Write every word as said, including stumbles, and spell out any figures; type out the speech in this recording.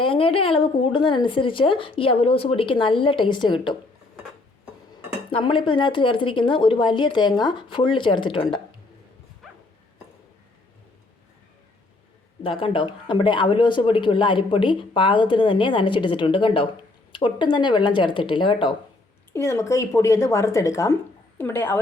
തേങ്ങയുടെ അളവ് കൂടുന്നതിനനുസരിച്ച് ഈ അവലോസ് പൊടിക്ക് നല്ല ടേസ്റ്റ് കിട്ടും. നമ്മളിപ്പോൾ ഇതിനകത്ത് ചേർത്തിരിക്കുന്ന ഒരു വലിയ തേങ്ങ ഫുള്ള് ചേർത്തിട്ടുണ്ട്. ഇതാ കണ്ടോ, നമ്മുടെ അവലോസ് പൊടിക്കുള്ള അരിപ്പൊടി പാകത്തിന് തന്നെ നനച്ചെടുത്തിട്ടുണ്ട് കണ്ടോ. ഒട്ടും തന്നെ വെള്ളം ചേർത്തിട്ടില്ല കേട്ടോ. ഇനി നമുക്ക് ഈ പൊടിയൊന്ന് വറുത്തെടുക്കാം. നമ്മുടെ.